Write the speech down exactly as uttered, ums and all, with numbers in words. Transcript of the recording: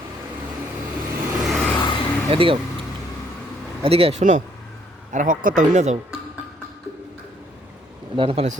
এদিকে আও। এদিকে শোনো, আর হক কথা হই না যাও। ডান ফালাইছে।